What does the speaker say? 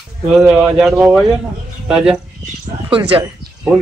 તો આ ઝાડવા વાવીએ ને તાજા. ફૂલ જાય. ફૂલ.